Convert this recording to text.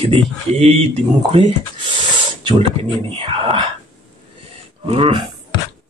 দিই, এই দিমু করে ঝোলটাকে নিয়ে নিই।